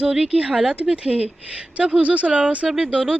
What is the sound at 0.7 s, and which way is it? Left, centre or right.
A woman's voice, right.